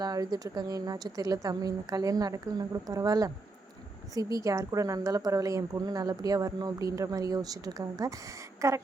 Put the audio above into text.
அழுதுட்ருக்காங்க. என்னாச்சும் தெரியல. தமிழ் இந்த கல்யாணம் நடக்கலைன்னா கூட பரவாயில்ல, சிபிக்கு யார் கூட நடந்தாலும் பரவாயில்ல, என் பொண்ணு நல்லபடியாக வரணும் அப்படின்ற மாதிரி யோசிச்சுட்ருக்காங்க. கரெக்ட்.